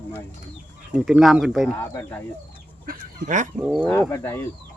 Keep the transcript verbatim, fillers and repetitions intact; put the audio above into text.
นี่เป็นงามขึ้นไปนี่ หาบันได โอ้ หาบันได